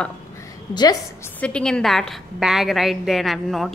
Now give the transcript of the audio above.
Just sitting in that bag right there, and I've not